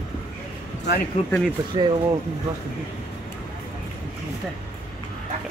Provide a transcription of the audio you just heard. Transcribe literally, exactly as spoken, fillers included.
Stvari klupe mi pa sve ovo dosta bitno. Klupe.